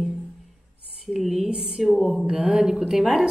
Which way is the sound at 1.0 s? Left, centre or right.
Centre.